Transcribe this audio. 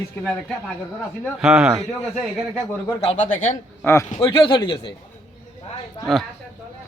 একটা পাকের ঘর আছিল, হ্যাঁ, হ্যাঁ। ওইটাও গেছে। এখানে একটা গরু ঘর গালবা দেখেন, ওইটাও চলে গেছে। আহ।